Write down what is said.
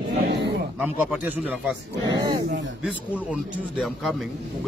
Na mkawapatia shule nafasi. This school on Tuesday I'm coming.